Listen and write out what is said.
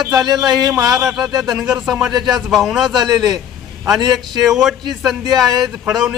झालेला हे महाराष्ट्रातल्या धनगर समाजाची आज भावना झालेली आहे आणि एक शेवटची संधी आहे फडणवीस.